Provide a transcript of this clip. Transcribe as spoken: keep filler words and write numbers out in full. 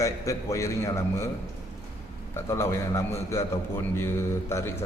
Earth wiring yang lama. Tak tahulah wiring yang lama ke ataupun dia tarik.